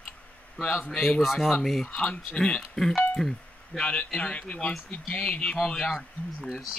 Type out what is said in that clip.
Well, that was me. It was not me. Punching it. Got it. All right, we won. It's the game. Calm down, Jesus.